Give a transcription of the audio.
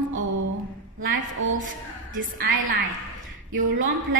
Or life of this island. You long.